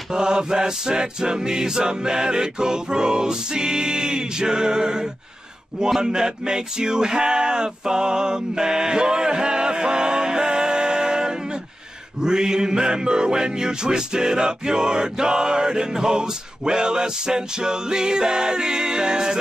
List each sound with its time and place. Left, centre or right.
0.1 s music: centre